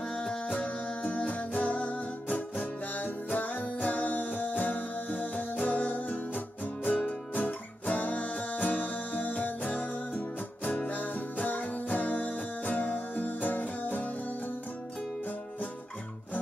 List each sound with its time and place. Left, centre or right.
0.1 s music: centre